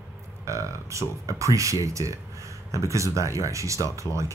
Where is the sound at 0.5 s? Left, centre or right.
Right.